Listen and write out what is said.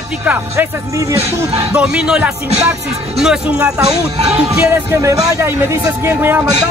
Esa es mi virtud, domino la sintaxis, no es un ataúd. Tú quieres que me vaya y me dices quién me ha mandado.